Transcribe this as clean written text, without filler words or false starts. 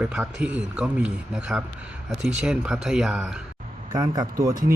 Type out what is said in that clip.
ไปพักที่อื่นก็มีนะครับ อาทิเช่นพัทยา การกักตัวที่นี่